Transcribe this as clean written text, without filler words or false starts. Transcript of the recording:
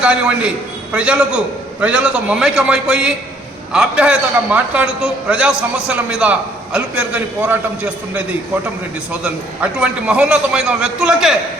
కానివ్వండి, ప్రజలతో మమేకమైపోయి ఆప్యాయతగా మాట్లాడుతూ ప్రజా సమస్యల మీద అలుపెరగని పోరాటం చేస్తుండేది కోటంరెడ్డి సోదరులు. అటువంటి మహోన్నతమైన వ్యక్తులకే